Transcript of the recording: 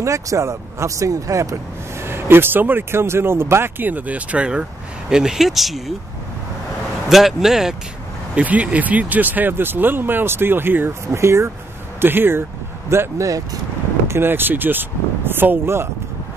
Necks out of them. I've seen it happen. If somebody comes in on the back end of this trailer and hits you, that neck, if you just have this little amount of steel here, from here to here, that neck can actually just fold up.